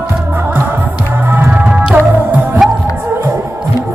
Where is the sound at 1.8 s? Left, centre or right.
Centre.